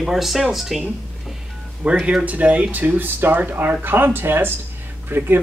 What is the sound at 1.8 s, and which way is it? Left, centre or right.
Speech, centre.